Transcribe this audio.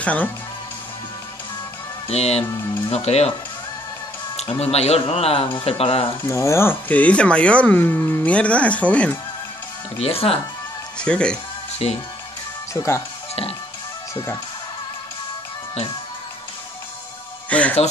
¿No? No creo. Es muy mayor, ¿no? La mujer para... No, no. ¿Qué dice? Mayor, mierda, es joven. ¿Es vieja? ¿Sí o qué? Sí. Sí o qué. Sí. Sí o qué. Bueno, estamos.